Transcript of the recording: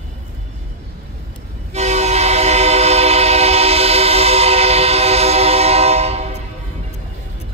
(no speech)